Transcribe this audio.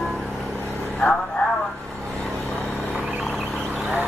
Alan Howard.